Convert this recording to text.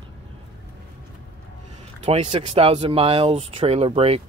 26,000 miles, trailer brake.